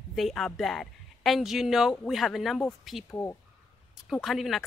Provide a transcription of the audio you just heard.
They are bad. And you know, we have a number of people who can't even